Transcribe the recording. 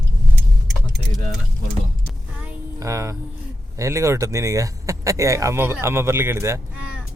ಮತ್ತೆ ನಿಧಾನ ಹೊರಡುವ. ಹಾಂ, ಎಲ್ಲಿಗೆ ಹೊರಟದ್ದು ನೀನೀಗ? ಅಮ್ಮ ಬರ್ಲಿಕ್ಕೆ ಹೇಳಿದೆ.